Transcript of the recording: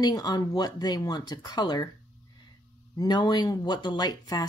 On what they want to color, knowing what the Lightfast